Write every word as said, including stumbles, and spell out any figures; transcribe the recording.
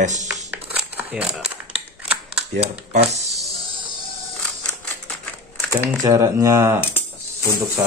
Es Ya. biar pas. Dan jaraknya untuk